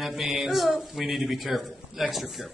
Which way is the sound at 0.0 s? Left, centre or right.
Centre.